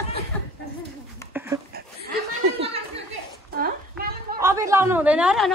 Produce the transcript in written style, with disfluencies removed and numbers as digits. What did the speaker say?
अबिर लाउनु हुँदैन अरे। अनि।